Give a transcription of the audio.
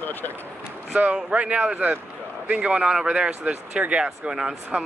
So right now there's a thing going on over there, so there's tear gas going on, so I'm